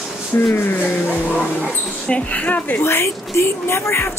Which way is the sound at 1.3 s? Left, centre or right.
Left.